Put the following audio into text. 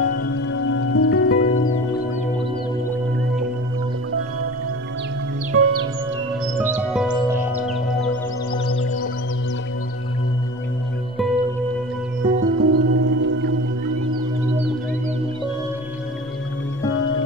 (no speech)